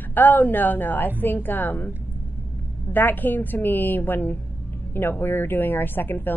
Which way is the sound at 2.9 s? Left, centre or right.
Left.